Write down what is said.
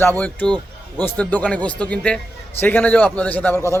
যাবো একটু গোস্তের দোকানে গোস্ত কিনতে, সেইখানে যাবো, আপনাদের সাথে আবার কথা।